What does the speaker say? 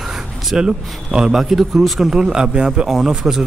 चलो, और बाकी तो क्रूज़ कंट्रोल आप यहाँ पे ऑन ऑफ कर सकते।